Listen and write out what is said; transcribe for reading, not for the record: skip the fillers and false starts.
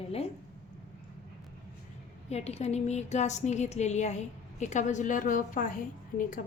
या ठिकाणी मी एक घासणी घेतलेली आहे. एका बाजूला रफ आहे आणि एका